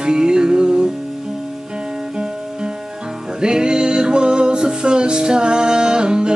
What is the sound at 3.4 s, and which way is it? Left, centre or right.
Music, centre.